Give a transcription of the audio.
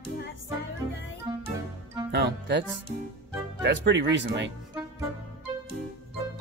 Last Saturday. Oh, that's pretty recently.